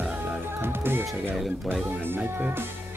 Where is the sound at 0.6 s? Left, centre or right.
Right.